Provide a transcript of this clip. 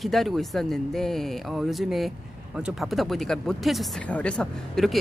기다리고 있었는데 요즘에 좀 바쁘다 보니까 못 해줬어요. 그래서 이렇게.